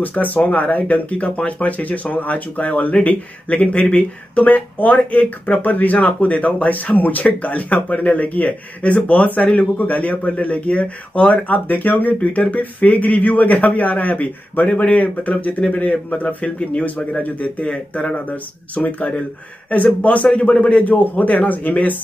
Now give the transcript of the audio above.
उसका सॉन्ग आ रहा है, डंकी का 5-5, 6-6 सॉन्ग आ चुका है ऑलरेडी, लेकिन फिर भी तो मैं और एक प्रॉपर रीजन आपको देता हूं। भाई साहब मुझे गालियां पड़ने लगी है, ऐसे बहुत सारे लोगों को गालियां पड़ने लगी है। और आप देखे होंगे ट्विटर पे फेक रिव्यू वगैरह भी आ रहा है अभी, बड़े बड़े मतलब जितने बड़े मतलब फिल्म की न्यूज वगैरह जो देते हैं, तरण आदर्श, सुमित काडेल, ऐसे बहुत सारे जो बड़े बड़े जो होते हैं ना, हिमेश।